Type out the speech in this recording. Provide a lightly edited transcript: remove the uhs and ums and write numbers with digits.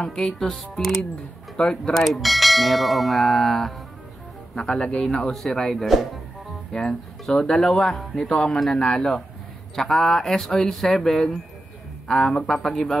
K2 Speed Torque Drive. Merong nakalagay na OC Rider. Yan. So dalawa nito ang mananalo. Tsaka S-Oil 7, magpapag-give.